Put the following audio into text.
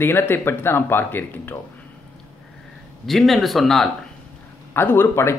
இனத்தை பற்றி தான் நாம் பார்க்க இருக்கின்றோம். ஜின் என்று சொன்னால் அது ஒரு.